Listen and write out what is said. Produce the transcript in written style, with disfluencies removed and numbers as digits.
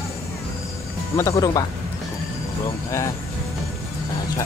Metu kurung, Pak? Kurung.